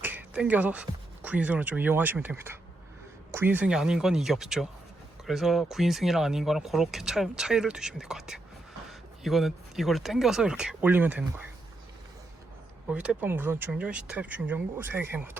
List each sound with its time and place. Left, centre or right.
0.0 s speech: centre
12.9 s speech: centre